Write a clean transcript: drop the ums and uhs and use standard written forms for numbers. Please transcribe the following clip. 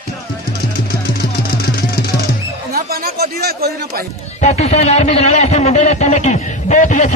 پاکستان آرمی دے نال ایسے منڈے دا تعلق ہی، بہت ہی اچھی۔